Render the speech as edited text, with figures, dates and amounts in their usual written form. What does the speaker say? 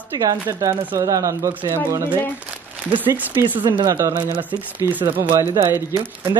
First കാണിച്ചിട്ടാണ്. So ഇതാണ് unbox ചെയ്യാൻ പോണത്. ഇത് 6 പീസസ് ഉണ്ട് കേട്ടോ. പറഞ്ഞു കഴിഞ്ഞാൽ 6 പീസസ്. അപ്പം വലുതായിരിക്കും. എന്താ?